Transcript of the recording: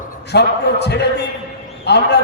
স্বপ্ন ছেড়ে দিন। আমরা।